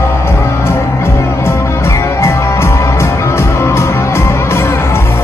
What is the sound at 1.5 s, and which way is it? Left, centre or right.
Music, left.